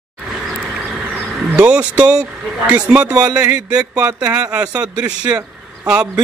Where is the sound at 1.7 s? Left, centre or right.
Centre.